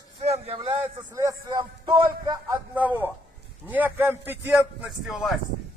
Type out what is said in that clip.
Цен является следствием только одного – некомпетентности власти.